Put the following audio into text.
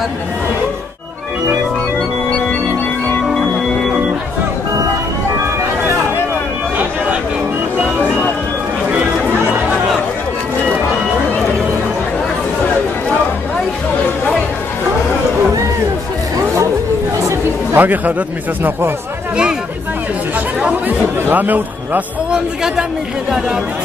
გაგეხარდათ მისას ნახვა? კი. რა მეუთხრა, რას? ოღონდ გადამიღე და რა.